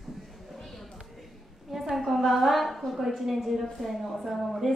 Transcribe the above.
皆さんこんばんは。高校1年16歳の小沢桃です。